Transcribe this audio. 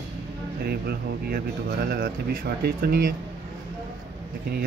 रीबल होगी। अभी दोबारा लगाते हैं, अभी शॉर्टेज तो नहीं है लेकिन ये।